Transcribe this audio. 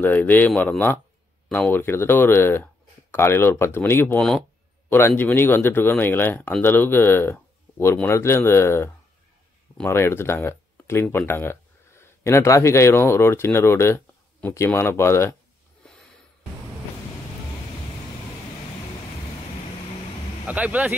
இந்த இதே மரம் தான். நான் ஒரு கிட்டத்தட்ட ஒரு காலையில் ஒரு 10 மணிக்கு போனோம், ஒரு 5 மணிக்கு வந்துட்டுருக்கோன்னு வைங்களேன். அந்தளவுக்கு ஒரு மணி நேரத்துலேயே அந்த மரம் எடுத்துட்டாங்க, க்ளீன் பண்ணிட்டாங்க. ஏன்னா டிராஃபிக் ஆயிரும், ரோடு சின்ன ரோடு, முக்கியமான பாதை. அக்கா இப்போ தான்.